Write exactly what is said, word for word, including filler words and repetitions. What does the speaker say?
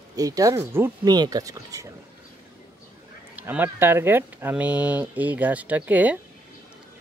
এইটার রুট নিয়ে কাজ করছি আমি। আমার টার্গেট, আমি এই গাছটাকে।